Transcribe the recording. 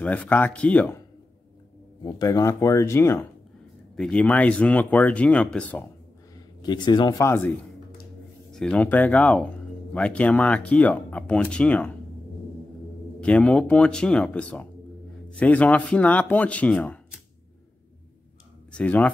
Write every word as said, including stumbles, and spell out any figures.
Vai ficar aqui, ó. Vou pegar uma cordinha, ó. Peguei mais uma cordinha, ó, pessoal. O que que vocês vão fazer? Vocês vão pegar, ó. Vai queimar aqui, ó, a pontinha, ó. Queimou a pontinha, ó, pessoal. Vocês vão afinar a pontinha, ó. Vocês vão